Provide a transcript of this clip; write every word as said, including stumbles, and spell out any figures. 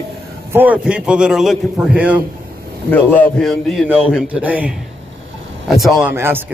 For people that are looking for him and that love him. Do you know him today? That's all I'm asking.